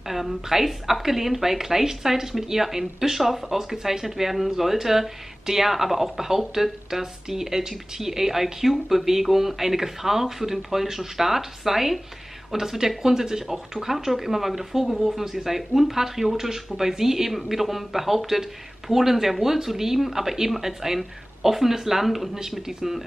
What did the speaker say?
Preis abgelehnt, weil gleichzeitig mit ihr ein Bischof ausgezeichnet werden sollte, der aber auch behauptet, dass die LGBTAIQ-Bewegung eine Gefahr für den polnischen Staat sei. Und das wird ja grundsätzlich auch Tokarczuk immer mal wieder vorgeworfen, sie sei unpatriotisch, wobei sie eben wiederum behauptet, Polen sehr wohl zu lieben, aber eben als ein offenes Land und nicht mit diesen